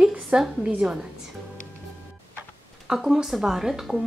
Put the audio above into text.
Să vizionați! Acum o să vă arăt cum